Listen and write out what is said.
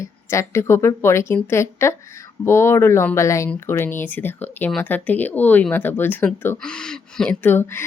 চারটে খোপের পরে কিন্তু একটা বড় লম্বা লাইন করে নিয়েছি, দেখো এ মাথা থেকে ওই মাথা পর্যন্ত। তো।